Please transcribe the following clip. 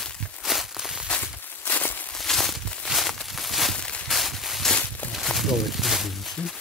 Dołek największy.